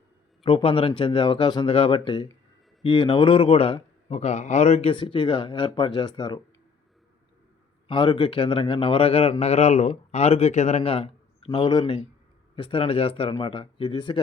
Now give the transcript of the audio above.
రూపాంతరం చెందే అవకాశం ఉంది. కాబట్టి ఈ నవులూరు కూడా ఒక ఆరోగ్య సిటీగా ఏర్పాటు చేస్తారు. ఆరోగ్య కేంద్రంగా నగరాల్లో ఆరోగ్య కేంద్రంగా నవులూరిని విస్తరణ చేస్తారనమాట. ఈ దిశగా.